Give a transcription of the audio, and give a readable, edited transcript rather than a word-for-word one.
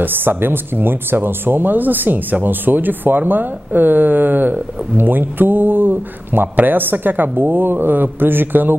Sabemos que muito se avançou, mas assim, se avançou de forma muito, uma pressa que acabou prejudicando.